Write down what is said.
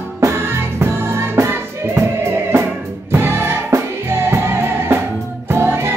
My sword, my shield. Yes, He is. Oh, yes.